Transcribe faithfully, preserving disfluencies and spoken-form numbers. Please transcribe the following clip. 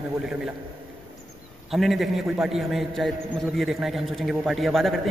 हमें वो लीडर मिला। हमने नहीं देखनी है कोई पार्टी, हमें चाहे मतलब ये देखना है कि हम सोचेंगे वो पार्टी या वादा करते हैं।